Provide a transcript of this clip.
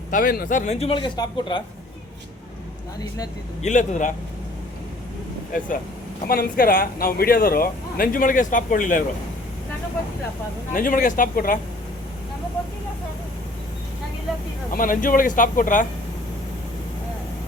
ತಾವೇನು sir, Nanjumalige stop ಕೊಟ್ರಾ? ನಾನು ಇಲ್ಲ. ಇಲ್ಲ ಹತ್ತಿದ್ರಾ? Yes sir. ಅಮ್ಮ ನಮಸ್ಕಾರ, ನಾವು ಮೀಡಿಯಾದವರು. ನಂಜುಮಳಿಗೆ ಸ್ಟಾಪ್ ಕೊಡಲಿಲ್ಲ ಇವರು. ನನಗೆ ಗೊತ್ತಿಲ್ಲಪ್ಪ ಅದು. ನಂಜುಮಳಿಗೆ ಸ್ಟಾಪ್ ಕೊಟ್ರಾ? ನಮಗೆ ಗೊತ್ತಿಲ್ಲ ಸರ್, ನಾನು ಇಲ್ಲ. ಅಮ್ಮ, ನಂಜುಮಳಿಗೆ ಸ್ಟಾಪ್ ಕೊಟ್ರಾ?